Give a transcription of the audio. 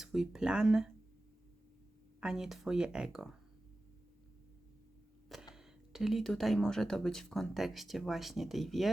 Swój plan, a nie Twoje ego. Czyli tutaj może to być w kontekście właśnie tej wieży.